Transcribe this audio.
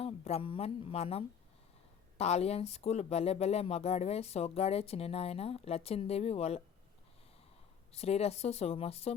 బ్రహ్మన్, మనం, టాలియన్ స్కూల్, భలే భలే మగాడివోయ్, సోగ్గాడే చిన్నినాయన, లచ్చిందేవి, శ్రీరస్తు శుభమస్తు.